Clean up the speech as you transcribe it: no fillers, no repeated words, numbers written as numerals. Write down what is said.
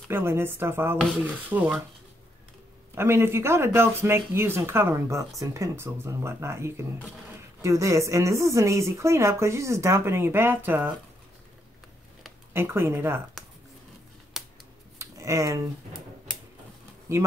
Spilling this stuff all over your floor. I mean, if you got adults using coloring books and pencils and whatnot, you can do this. And this is an easy cleanup because you just dump it in your bathtub and clean it up. And you